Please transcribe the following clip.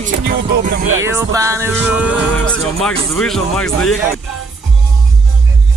Неудобно, блядь. Все, Макс вышел, Макс доехал.